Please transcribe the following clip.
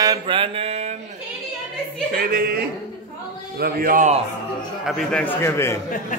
Brandon, Katie, I miss you. Katie. Love you all. Happy Thanksgiving.